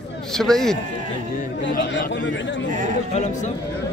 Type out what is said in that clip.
70.